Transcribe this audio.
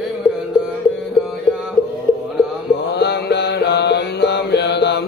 Nguyện từ bi thường gia hộ. Nam mô Tăng Đại Nam Tam Miệu Tam.